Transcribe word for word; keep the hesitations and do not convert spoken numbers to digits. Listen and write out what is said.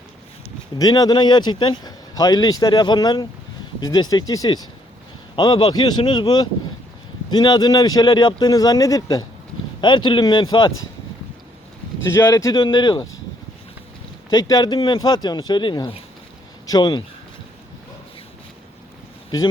Din adına gerçekten hayırlı işler yapanların biz destekçisiyiz. Ama bakıyorsunuz bu din adına bir şeyler yaptığını zannedip de her türlü menfaat, ticareti döndürüyorlar. Tek derdim menfaat ya, onu söyleyeyim yani. Çoğunun. Bizim